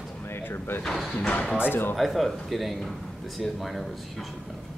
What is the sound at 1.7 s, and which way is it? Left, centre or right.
Speech, left.